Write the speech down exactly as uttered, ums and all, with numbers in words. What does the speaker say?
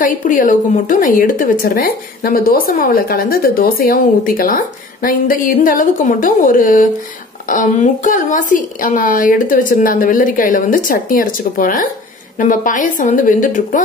கைப்பிடி அளவுக்கு மட்டும் நான் எடுத்து வச்சிடுறேன். நம்ம தோசை மாவுல கலந்து அதை தோசையாவும் ஊத்திக்கலாம். நான் இந்த இந்த அளவுக்கு மட்டும் ஒரு முக்கால் வாசி நான் எடுத்து வச்சிருந்த அந்த வெள்ளரிக்காயில வந்து சட்னி அரைச்சிக்க போறேன். நம்ம பாயசம் வந்து வெந்துட்டு இருக்கோம்.